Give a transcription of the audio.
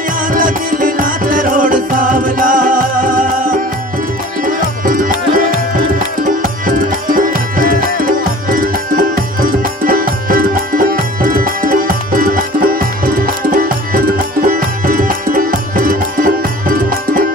दा दिल ना तरोड़ सावला।